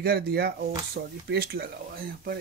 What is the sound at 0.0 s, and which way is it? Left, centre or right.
Speech, right.